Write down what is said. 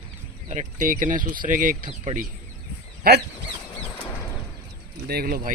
अरे टेकने सुसरे के एक थप्पड़ी है। देख लो भाई।